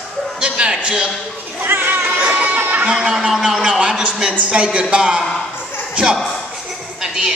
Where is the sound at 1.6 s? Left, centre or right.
Right.